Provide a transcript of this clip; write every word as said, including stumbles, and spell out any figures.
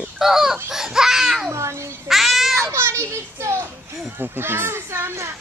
Oh, ow! Ow! I can't even stop.